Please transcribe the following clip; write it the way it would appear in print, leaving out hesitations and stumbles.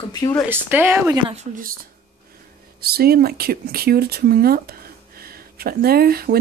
Computer is there. We can actually just see it. My computer turning up. It's right there.